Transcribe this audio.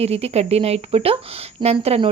ಈ ರೀತಿ ಕಡ್ಡಿನ ಇಟ್ಬಿಟ್ಟು ನಂತರ ನೋಡಿ.